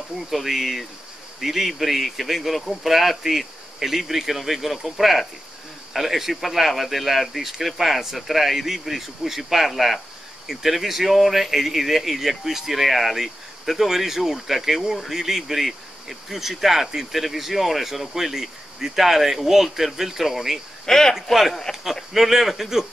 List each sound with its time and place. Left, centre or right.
0.3 s speech: centre
20.8 s speech: left
21.1 s speech: centre